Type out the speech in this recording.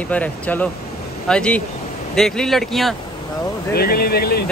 पर है। चलो अजी देख ली लड़कियां? देख ली, देख ली।